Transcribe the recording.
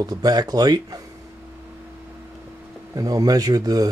The backlight, and I'll measure the